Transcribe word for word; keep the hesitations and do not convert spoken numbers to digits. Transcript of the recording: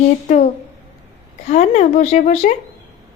তো খা না বসে বসে।